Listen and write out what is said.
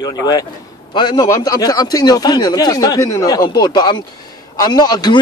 You're on your way. No, I'm taking your opinion. I'm taking your opinion on board, but I'm not agreeing.